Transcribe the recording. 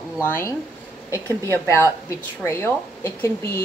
lying. It can be about betrayal. It can be